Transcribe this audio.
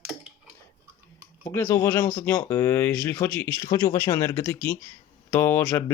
W ogóle zauważyłem ostatnio, jeśli chodzi o właśnie energetyki, to że